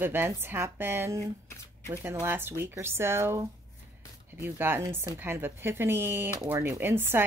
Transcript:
Events happen within the last week or so? Have you gotten some kind of epiphany or new insight?